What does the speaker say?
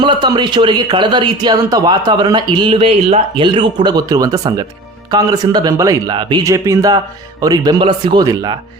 ಸುಮಲತಾ ಅಂಬರೀಶ್ ಅವರಿಗೆ ಕಳೆದ ರೀತಿಯಾದಂಥ ವಾತಾವರಣ ಇಲ್ಲವೇ ಇಲ್ಲ, ಎಲ್ರಿಗೂ ಕೂಡ ಗೊತ್ತಿರುವಂಥ ಸಂಗತಿ. ಕಾಂಗ್ರೆಸ್ಸಿಂದ ಬೆಂಬಲ ಇಲ್ಲ, ಬಿಜೆಪಿಯಿಂದ ಅವರಿಗೆ ಬೆಂಬಲ ಸಿಗೋದಿಲ್ಲ.